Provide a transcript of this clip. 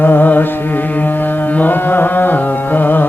আকাশে মহাকাশ।